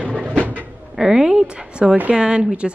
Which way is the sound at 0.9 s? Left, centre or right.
Centre.